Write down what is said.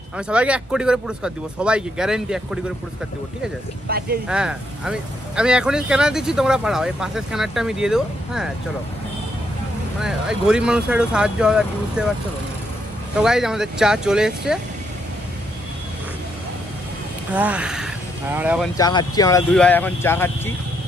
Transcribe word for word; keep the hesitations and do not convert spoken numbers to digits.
আমি সবাইকে এক কোটি করে পুরস্কার দিব, সবাইকে গ্যারেন্টি এক কোটি করে পুরস্কার দিব, ঠিক আছে? হ্যাঁ, আমি আমি এখনই স্ক্যানার দিচ্ছি, তোমরা পাঠাও। এই পাশের স্ক্যানারটা আমি দিয়ে দেবো। হ্যাঁ চলো, মানে গরিব মানুষের একটু সাহায্য হবে আর কি, বুঝতে পারছো তো? তো গাইজ আমাদের চা চলে এসছে। আমরা এখন চা খাচ্ছি, আমরা দুই ভাই এখন চা খাচ্ছি।